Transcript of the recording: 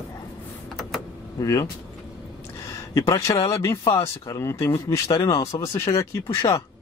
Viu? E pra tirar ela é bem fácil, cara. Não tem muito mistério não. É só você chegar aqui e puxar.